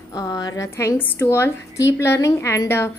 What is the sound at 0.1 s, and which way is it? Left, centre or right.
Speech, left.